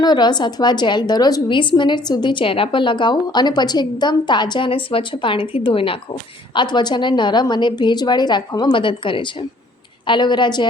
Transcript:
રસ અથવા જેલ દરરોજ 20 મિનિટ સુધી ચહેરા પર લગાવો અને પછી એકદમ તાજા અને સ્વચ્છ પાણીથી ધોઈ નાખો. આ ત્વચાને નરમ અને ભેજવાળી રાખવામાં મદદ કરે છે. Aloe vera gel.